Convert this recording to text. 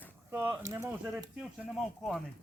Хто не мав жеребців чи не мав коней.